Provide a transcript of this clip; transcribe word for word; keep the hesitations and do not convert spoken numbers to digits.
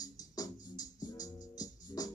(no speech)